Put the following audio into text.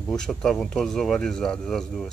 Buchas estavam todas ovalizadas, as duas.